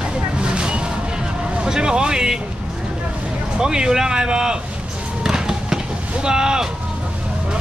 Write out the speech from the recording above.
我啥物黄鱼？黄鱼有人爱无？有无？